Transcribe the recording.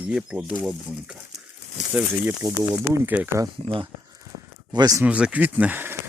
Є плодова брунька. Оце вже є плодова брунька, яка на весну заквітне.